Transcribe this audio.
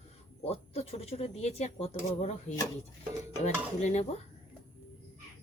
কত ছোট ছোট দিয়েছি আর কত বড় বড় হয়ে গিয়েছে। এবার তুলে নেব।